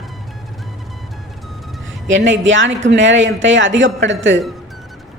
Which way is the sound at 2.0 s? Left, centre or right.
Right.